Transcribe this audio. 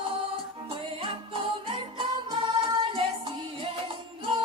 Fue a comer tamales y.